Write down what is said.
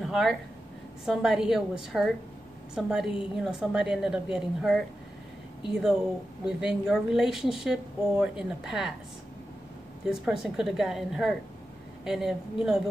Heart. Somebody here was hurt. Somebody, you know, somebody ended up getting hurt, either within your relationship or in the past. This person could have gotten hurt. And if, you know, if it